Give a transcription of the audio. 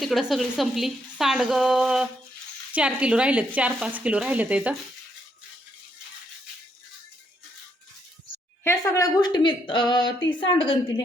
तिकडं सगळी संपली. सांडगं 4 किलो राहिलेत, 4-5 किलो राहिलेत इथं. ह्या सगळ्या गोष्टी मी ती सांडगं ती.